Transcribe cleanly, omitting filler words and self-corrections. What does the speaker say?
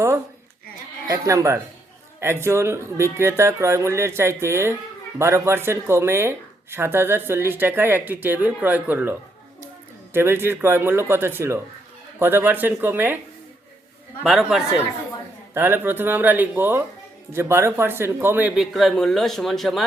1 number, একজন বিক্রেতা ক্রয় মূল্যের চাইতে 12% কমে 7,040 টাকায় একটি টেবিল ক্রয় করলো। টেবিলটির ক্রয় মূল্য কত ছিল? কত পার্সেন্ট কমে? 12%। তাহলে প্রথমে আমরা লিখব যে 12% কমে বিক্রয় মূল্য সমান সমান।